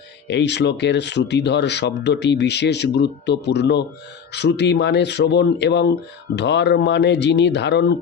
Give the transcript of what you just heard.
এই শ্লোকের শ্রুতিধর শব্দটি বিশেষ গুরুত্বপূর্ণ। শ্রুতি মানে শ্রবণ এবং ধর মানে যিনি ধারণ।